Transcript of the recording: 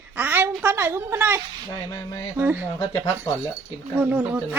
ไอ้อุ้มเขาหน่อย อุ้มเขาหน่อย ไม่ ไม่ ไม่ เขานอน เขาจะพักผ่อนแล้ว กินข้าว นู่น นู่น นู่น